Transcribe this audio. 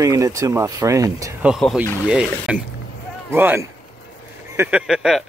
Bringing it to my friend. Oh yeah. Run.